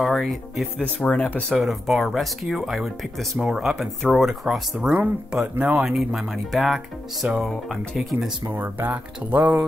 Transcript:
Sorry, if this were an episode of Bar Rescue, I would pick this mower up and throw it across the room, but no, I need my money back. So I'm taking this mower back to Lowe's.